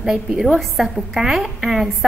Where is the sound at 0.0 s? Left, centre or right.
Centre.